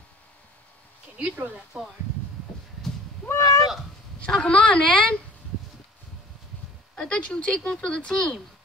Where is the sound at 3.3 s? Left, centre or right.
Left.